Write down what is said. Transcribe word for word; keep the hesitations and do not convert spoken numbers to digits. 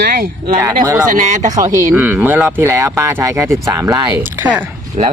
ไงเราไม่ได้โฆษณาแต่เขาเห็น อืมเมื่อรอบที่แล้วป้าใช้แค่สิบสามไร่ ค่ะ แล้ว